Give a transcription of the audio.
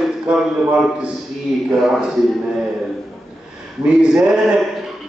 كارل ماركس فيك يا رأس المال، ميزانك.